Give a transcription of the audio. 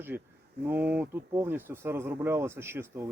Ну, тут повністю все розроблялося з чистого.